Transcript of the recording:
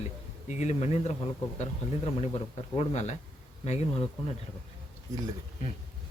ಈಗ ಇಲ್ಲಿ ಮನೆಯಿಂದ ಹೊಲಕ್ಕೆ ಹೋಗ್ಬೇಕಾರೆ, ಹೊಲದಿಂದ ಮನೆಗೆ ಬರ್ಬೇಕಾರೆ ರೋಡ್ ಮೇಲೆ ಮ್ಯಾಗಿನ ಹೊಲಕೊಂಡು ಅಡ್ಡಾಡ್ಬೇಕು. ಇಲ್ಲಿ ರೀ. ಹ್ಞೂ.